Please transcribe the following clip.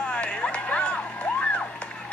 Here we go.